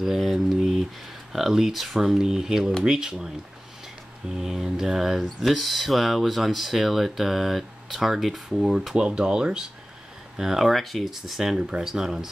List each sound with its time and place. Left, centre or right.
0.0 s speech: centre
4.4 s speech: centre
8.9 s speech: centre
10.7 s speech: centre
11.5 s speech: centre